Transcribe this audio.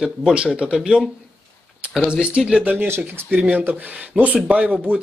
Больше этот объем развести для дальнейших экспериментов, но судьба его будет.